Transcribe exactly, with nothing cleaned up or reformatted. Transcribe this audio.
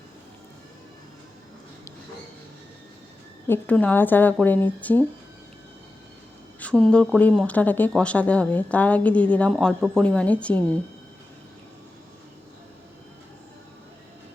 একটু নাড়াচাড়া করে নিচ্ছি। সুন্দর করে মশলাটাকে কষাতে হবে। তার আগে দিয়ে দিলাম অল্প পরিমাণে চিনি।